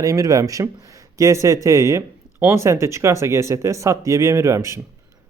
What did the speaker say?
Emir vermişim. GST'yi 10 sente çıkarsa GST sat diye bir emir vermişim.